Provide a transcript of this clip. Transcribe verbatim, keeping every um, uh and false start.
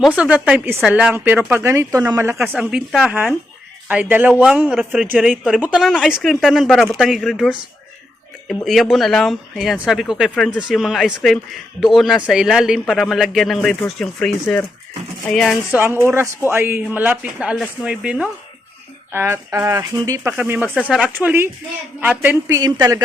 Most of the time, isa lang. Pero pag ganito na malakas ang bintahan, ay dalawang refrigerator. Ibutan lang ng ice cream tanan bara butang Red Horse. Iyabo na lang. Ayan, sabi ko kay Francis, yung mga ice cream doon na sa ilalim para malagyan ng Red Horse yung freezer. Ayan, so ang oras po ay malapit na alas nuwebe, no? At ah, hindi pa kami magsasara. Actually, at ten p m talaga.